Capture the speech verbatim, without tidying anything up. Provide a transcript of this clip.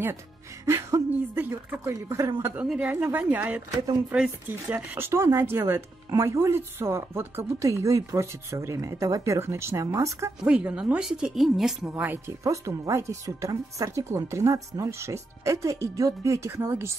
Нет, он не издает какой-либо аромат, он реально воняет, поэтому простите. Что она делает? Мое лицо вот как будто ее и просит все время. Это, во-первых, ночная маска. Вы ее наносите и не смываете. Просто умываетесь утром с артикулом тринадцать ноль шесть. Это идет биотехнологический.